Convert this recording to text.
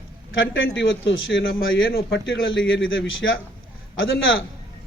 Content ಇವತ್ತು ನಮ್ಮ ಏನು ಪಠ್ಯಗಳಲ್ಲಿ ಏನಿದೆ ವಿಷಯ, ಅದನ್ನು.